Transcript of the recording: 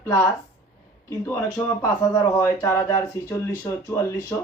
Plus, কিন্তু অনেক সময় 5000 হয়, 4000, 4600, 4400।